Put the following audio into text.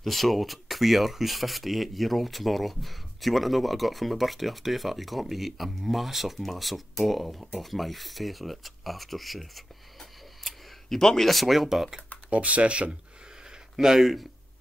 This old queer who's 58-year-old tomorrow. Do you want to know what I got for my birthday off David? He got me a massive, massive bottle of my favourite aftershave. He bought me this a while back, Obsession. Now,